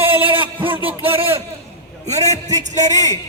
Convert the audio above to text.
Olarak kurdukları, ürettikleri.